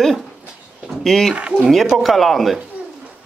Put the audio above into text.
I niepokalany.